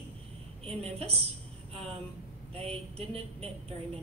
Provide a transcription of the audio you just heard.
in Memphis. They didn't admit very many.